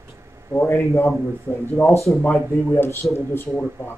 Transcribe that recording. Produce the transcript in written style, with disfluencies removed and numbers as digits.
or any number of things. It also might be we have a civil disorder population.